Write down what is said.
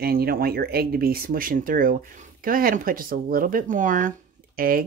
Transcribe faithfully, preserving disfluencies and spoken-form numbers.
and you don't want your egg to be smushing through, go ahead and put just a little bit more egg.